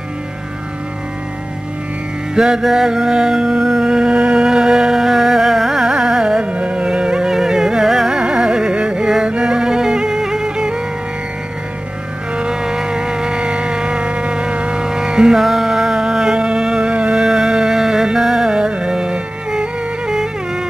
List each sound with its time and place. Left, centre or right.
2.3 s music: centre
6.4 s music: right
7.2 s carnatic music: centre
8.2 s carnatic music: right
9.2 s music: right
12.4 s vehicle: centre
15.3 s music: centre